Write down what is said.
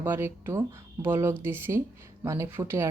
আবার একটু বলক দিছি, মানে ফুটে।